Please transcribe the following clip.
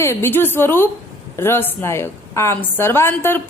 બીજું સ્વરૂપ રસનાયક. આમ સર્વાંતર.